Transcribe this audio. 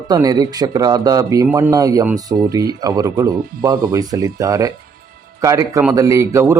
ನಿರೀಕ್ಷಕರಾದ Bhimanna M Suri ಅವರುಗಳು ಭಾಗವಹಿಸಲಿದ್ದಾರೆ. ಕಾರ್ಯಕ್ರಮದಲ್ಲಿ ಗೌರವ.